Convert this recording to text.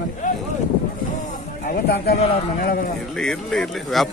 ಅವತ್ತು ಅಂತ ಅವ್ರ ಮನೆಯೊಳಗ. ಇರ್ಲಿ ಇರ್ಲಿ ಇರ್ಲಿ. ವ್ಯಾಪಾರ.